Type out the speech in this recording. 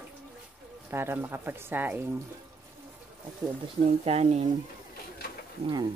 Para makapagsaing. Kasi ubos na yung kanin. Yan.